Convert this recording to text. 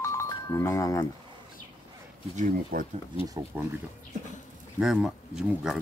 Nunangangana. Ndi mukuata, ndi musua kukuambila. Meme ndi mu.